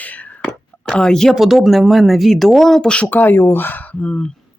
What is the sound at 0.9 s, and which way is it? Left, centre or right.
Speech, centre.